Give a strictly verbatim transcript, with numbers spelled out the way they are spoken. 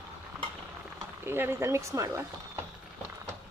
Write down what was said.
ಈಗ ಇದನ್ನು ಮಿಕ್ಸ್ ಮಾಡುವ.